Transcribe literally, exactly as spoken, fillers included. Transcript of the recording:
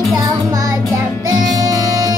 So much.